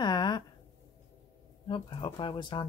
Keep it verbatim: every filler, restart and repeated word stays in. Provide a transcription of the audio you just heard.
That. Nope, I hope I was on.